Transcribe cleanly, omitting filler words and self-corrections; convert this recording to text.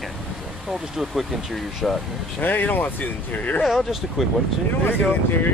So I'll just do a quick interior shot. Hey, you don't want to see the interior. Well, just a quick one. See, You don't want to see the interior.